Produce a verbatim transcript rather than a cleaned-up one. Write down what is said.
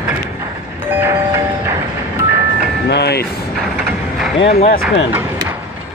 Nice. And last spin.